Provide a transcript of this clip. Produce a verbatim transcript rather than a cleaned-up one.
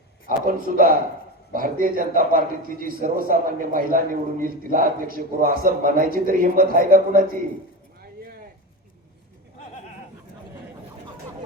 आपण सुद्धा भारतीय जनता पार्टीतली जी सर्वसामान्य महिला निवडून येईल तिला अध्यक्ष करू असं म्हणायची तरी हिंमत आहे का कुणाची?